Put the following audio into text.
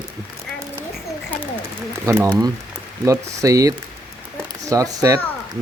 อันนี้คือขนม ขนมรสซีด ซอสเซต